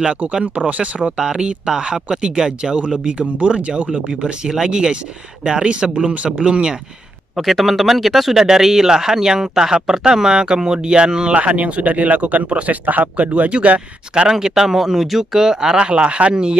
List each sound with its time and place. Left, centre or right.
0.1 s speech: right
1.1 s speech: right
7.3 s speech: centre
11.3 s speech: right
14.3 s speech: centre